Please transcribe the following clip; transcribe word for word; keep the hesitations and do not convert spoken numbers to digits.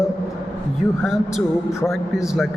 You have to practice like.